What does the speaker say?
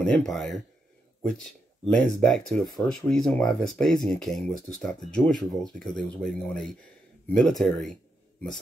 Empire, which lends back to the first reason why Vespasian came was to stop the Jewish revolts, because they was waiting on a military Messiah.